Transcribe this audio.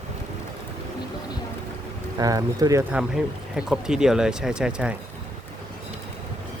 มีตู้เดียว มีตู้เดียวทำให้ครบที่เดียวเลยใช่ใช่ใช่